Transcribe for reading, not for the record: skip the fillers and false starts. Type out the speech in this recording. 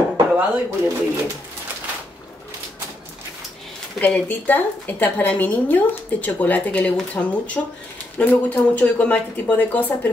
Comprobado y huele muy bien. Galletitas, esta es para mi niño, de chocolate, que le gusta mucho. No me gusta mucho que coma este tipo de cosas, pero